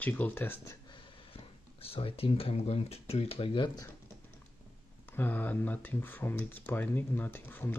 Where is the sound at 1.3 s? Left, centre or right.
Left.